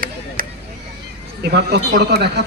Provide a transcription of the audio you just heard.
এবার তৎপরতা দেখা।